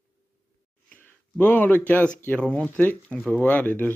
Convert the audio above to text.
Bon, le casque est remonté, on peut voir les deux.